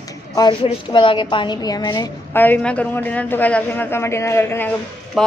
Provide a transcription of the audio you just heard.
और फिर उसके बाद आगे पानी पिया मैंने। और अभी मैं करूँगा डिनर। तो गाइस आपसे मिलता हूँ मैं डिनर करके।